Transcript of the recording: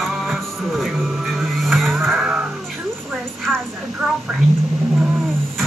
Toothless has a girlfriend.